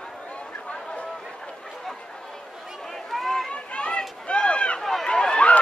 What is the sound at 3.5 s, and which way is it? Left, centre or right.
Run, left.